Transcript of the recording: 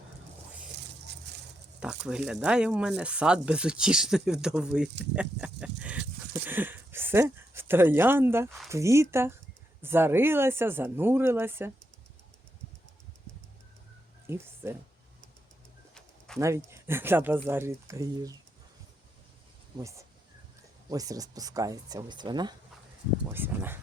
Так виглядає в мене сад безутішної вдови. Все в трояндах, в квітах, зарилася, занурилася. І все. Навіть на базар рідко їжджу. Ось розпускається, ось вона, ось вона.